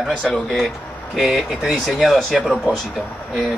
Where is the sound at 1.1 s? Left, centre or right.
Centre.